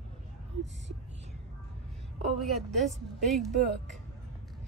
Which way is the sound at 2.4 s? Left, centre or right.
Centre.